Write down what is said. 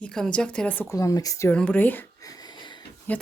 Yıkanacak, terasa kullanmak istiyorum burayı.